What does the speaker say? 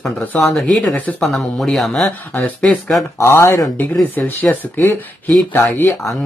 பண்றது. ஸோ அந்த ஹீட்டை ரெசிஸ்ட் பண்ண முடியாம அந்த space craft 1000 degree செல்சியஸுக்கு heat ஆகி.